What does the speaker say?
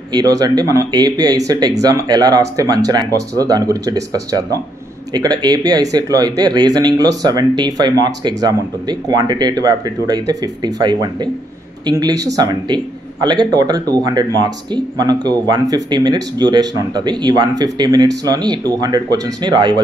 ఈరోజు అండి మనం AP ICET exam ఎలా రాస్తే మంచి ర్యాంక్ వస్తుందో దాని గురించి డిస్కస్ చేద్దాం. ఇక్కడ ఏపీ ఐసెట్లో అయితే రీజనింగ్లో 75 మార్క్స్కి ఎగ్జామ్ ఉంటుంది. క్వాంటిటేటివ్ యాప్టిట్యూడ్ అయితే 55 అండి, ఇంగ్లీష్ 70, అలాగే టోటల్ 200 మార్క్స్కి మనకు 150 మినిట్స్ డ్యూరేషన్ ఉంటుంది. ఈ 150 మినిట్స్లోని ఈ 200 క్వశ్చన్స్ని రాయవలసి.